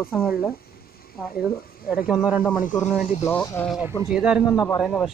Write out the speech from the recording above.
ദിവസങ്ങളിൽ ഇത് ഇടയ്ക്ക് ഒന്നോ രണ്ടോ മണിക്കൂറിന് വേണ്ടി ഓപ്പൺ ചെയ്തായിരുന്നെന്നാണ് പറയുന്നത്. പക്ഷേ.